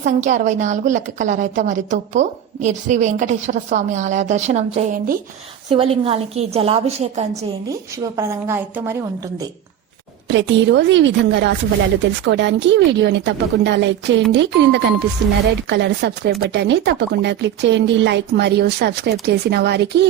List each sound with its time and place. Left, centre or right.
0.0 s a woman's voice: right
7.7 s speech: centre
10.2 s speech: right